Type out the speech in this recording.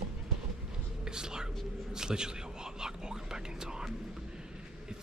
It's literally like walking back in time. It's